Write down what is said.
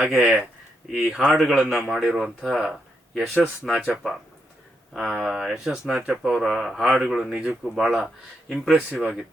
ಹಾಗೆ ಈ ಹಾಡುಗಳನ್ನು ಮಾಡಿರುವಂಥ ಯಶಸ್ ನಾಚಪ್ಪ, ಯಶಸ್ ನಾಚಪ್ಪ ಅವರ ಹಾಡುಗಳು ನಿಜಕ್ಕೂ ಭಾಳ ಇಂಪ್ರೆಸಿವ್ ಆಗಿತ್ತು.